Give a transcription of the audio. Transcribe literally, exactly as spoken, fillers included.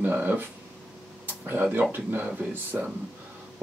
Nerve. Uh, the optic nerve is um,